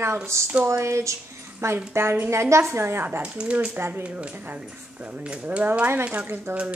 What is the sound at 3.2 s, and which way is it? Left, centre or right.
Speech, right.